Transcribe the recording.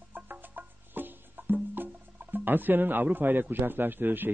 Asya'nın Avrupa ile kucaklaştığı şehir.